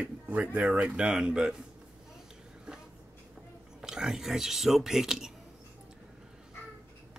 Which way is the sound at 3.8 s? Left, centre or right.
Centre.